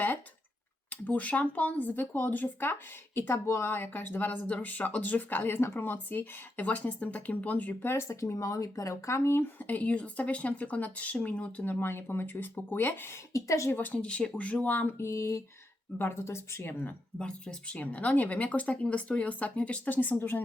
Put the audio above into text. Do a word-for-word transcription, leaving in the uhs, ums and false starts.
Był szampon, zwykła odżywka i ta była jakaś dwa razy droższa odżywka, ale jest na promocji właśnie z tym takim Bond Repair, z takimi małymi perełkami i już zostawia się ją tylko na trzy minuty normalnie po myciu i spłukuje. I też jej właśnie dzisiaj użyłam i bardzo to jest przyjemne, bardzo to jest przyjemne. No nie wiem, jakoś tak inwestuję ostatnio, chociaż też nie są duże.